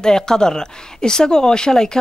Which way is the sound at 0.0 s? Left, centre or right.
Left.